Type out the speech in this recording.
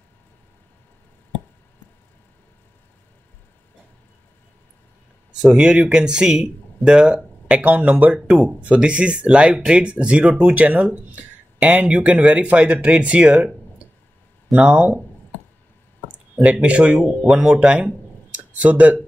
So here you can see the account number 2. So this is LiveTrades 02 channel, and you can verify the trades here. Now let me show you one more time. So the